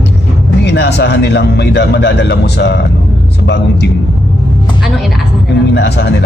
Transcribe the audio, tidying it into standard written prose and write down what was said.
Ano yung inaasahan nilang madadala mo sa bagong team mo? Anong inaasahan nila? Yung inaasahan nila.